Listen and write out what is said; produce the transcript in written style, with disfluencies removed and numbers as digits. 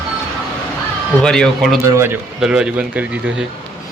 ઉભા રહ્યો, ખોલો દરવાજો. દરવાજો બંધ કરી દીધો છે.